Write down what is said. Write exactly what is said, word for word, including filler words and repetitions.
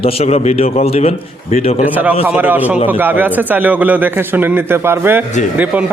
দর্শকরা video call দিবেন, video call. এছাড়াও খামারে অসংখ্য গাভী আছে, চাইলে ওগুলো দেখে শুনে নিতে পারবে। জি। রিপন।